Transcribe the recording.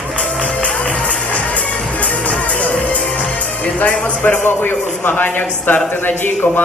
Вітаємо з перемогою у змаганнях «Старти надії» команди.